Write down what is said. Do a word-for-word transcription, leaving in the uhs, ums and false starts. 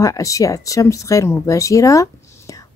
أشعة شمس غير مباشرة.